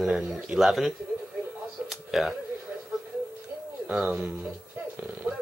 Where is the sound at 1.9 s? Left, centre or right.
Centre.